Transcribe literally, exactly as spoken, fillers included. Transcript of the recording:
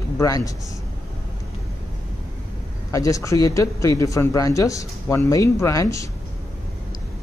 Branches. I just created three different branches, one main branch.